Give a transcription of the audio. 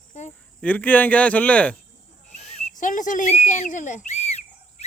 இருக்கியா இங்கே? சொல்லு. சொல்லு சொல்லு, இருக்கியான்னு சொல்லு.